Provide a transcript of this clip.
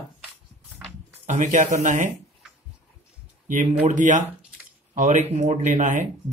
हमें क्या करना है, ये मोड़ दिया और एक मोड़ लेना है।